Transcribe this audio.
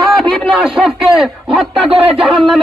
ইবনে আশরাফকে হত্যা করে জাহান্নামে।